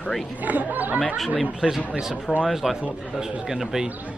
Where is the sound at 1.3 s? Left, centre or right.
Centre.